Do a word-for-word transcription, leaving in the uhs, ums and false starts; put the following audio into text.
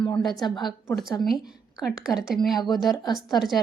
मोंड्याचा भाग पुढचा मी कट करते. मी अगोदर अस्तरच्या.